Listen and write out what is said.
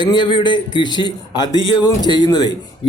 തുടങ്ങിയവയുടെ കൃഷി അധികവും ചെയ്യുന്നത്.